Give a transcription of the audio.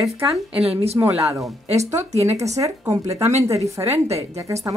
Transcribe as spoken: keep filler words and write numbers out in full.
En el mismo lado. Esto tiene que ser completamente diferente, ya que estamos